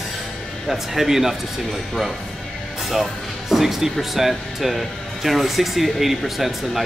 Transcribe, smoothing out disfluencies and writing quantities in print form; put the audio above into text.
That's heavy enough to stimulate growth. So 60% to generally 60 to 80% is a nice.